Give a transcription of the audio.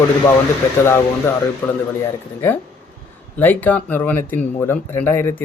கோடி ரூபாய் வந்து பெற்றதாக வந்து அறிவிப்பு வந்து வெளியாக இருக்குதுங்க. லைக்கா நிறுவனத்தின் மூலம் 2000.